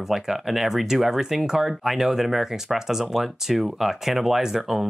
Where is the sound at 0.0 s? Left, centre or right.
Centre.